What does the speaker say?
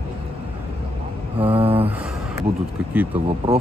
Будут какие-то вопросы.